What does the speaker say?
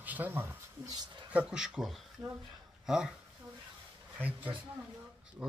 Šta ima? Ništa. Kako škola? Dobro. Ha? Dobro. Hajde.